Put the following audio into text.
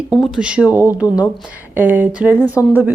Umut ışığı olduğunu, tünelin sonunda bir